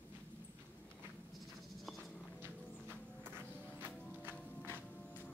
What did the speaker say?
(no speech)